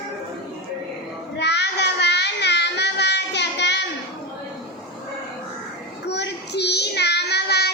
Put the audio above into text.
రాఘవ నామవాచకం. కుర్చీ.